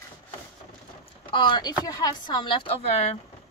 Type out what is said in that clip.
Or if you have some leftover